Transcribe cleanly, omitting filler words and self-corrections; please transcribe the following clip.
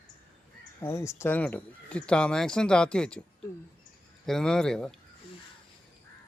അത് ഇഷ്ടാനം കിട്ടും. മാക്സിമം താത്തി വെച്ചു. എന്താണെന്നറിയാമോ?